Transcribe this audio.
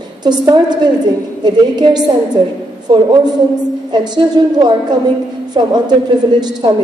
To start building a daycare center for orphans and children who are coming from underprivileged families.